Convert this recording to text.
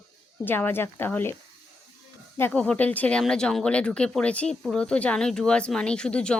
যাওয়া যাক তাহলে। দেখো হোটেল ছেড়ে আমরা জঙ্গলে ঢুকে পড়েছি। পুরো তো জানোই ডুয়ার্স মানেই শুধু।